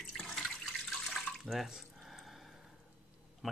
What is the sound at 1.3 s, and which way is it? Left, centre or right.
Drip, centre.